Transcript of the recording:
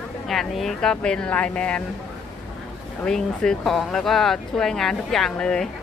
งานนี้ก็เป็น LINE MAN วิ่งซื้อของแล้วก็ช่วยงานทุกอย่างเลย